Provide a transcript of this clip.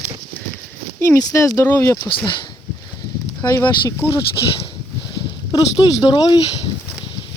І міцне здоров'я после. Хай ваші курочки ростуть здорові.